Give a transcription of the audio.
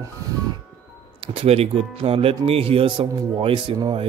It's very good. Now let me hear some voice.